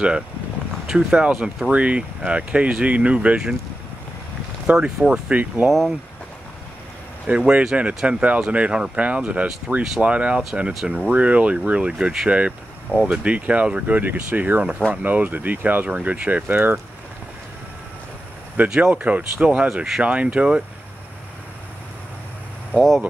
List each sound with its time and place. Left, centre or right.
0.8 s speech: centre
4.7 s speech: centre
5.3 s speech: right
5.7 s speech: centre
7.2 s speech: right
18.7 s speech: right
22.8 s speech: centre